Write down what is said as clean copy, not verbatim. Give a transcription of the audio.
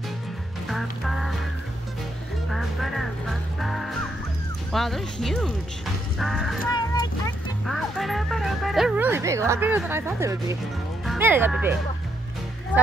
Wow, they're huge. They're really big, a lot bigger than I thought they would be. Man, they got to be big.